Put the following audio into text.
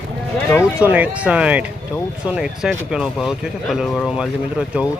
1461, 1461 રૂપિયાનો ભાવ થયો છે. કલરવાળો માલ છે મિત્રો. 14.